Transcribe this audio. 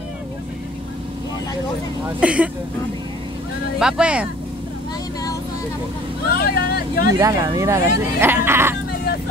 Va pues. Mírala, mírala.